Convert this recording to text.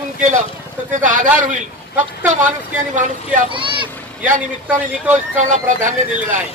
केलं तर त्याचा आधार होईल. फक्त माणुसकी आणि माणुसकी, आपुलकी या निमित्ताने मी तो स्थळाला प्राधान्य दिलेलं आहे.